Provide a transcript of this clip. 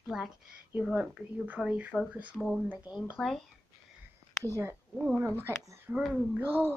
Like, you probably focus more on the gameplay. Because you're like, oh, I want to look at this room, yo.